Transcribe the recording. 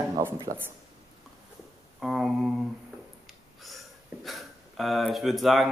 Auf dem Platz? Ich würde sagen,